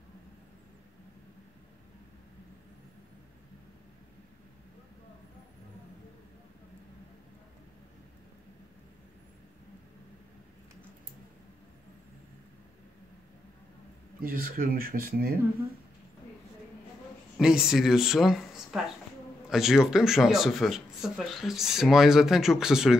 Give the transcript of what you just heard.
İyice sıkıyorum düşmesin diye. Ne hissediyorsun? Süper. Acı yok değil mi şu an? Yok. Sıfır. Sıfır. Hiçbir şey. Smile zaten çok kısa sürede.